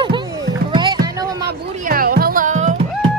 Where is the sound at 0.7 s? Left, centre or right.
Centre.